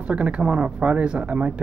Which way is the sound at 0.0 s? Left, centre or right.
Centre.